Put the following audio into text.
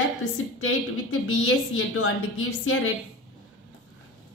Precipitate with BaCl2 and gives a red.